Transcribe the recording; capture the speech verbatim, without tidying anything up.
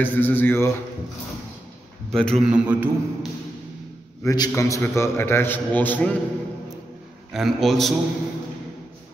This is your bedroom number two, which comes with a attached washroom and also.